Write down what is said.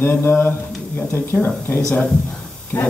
Then you got to take care of. Okay, is that? Okay.